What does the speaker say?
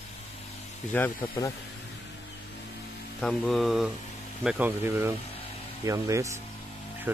Güzel bir tapınak. Tam bu Mekong River'ın yanındayız. Şöyle.